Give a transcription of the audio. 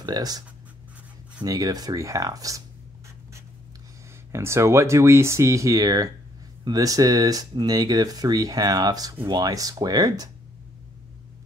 This negative 3 halves. And so what do we see here? This is negative 3 halves y squared.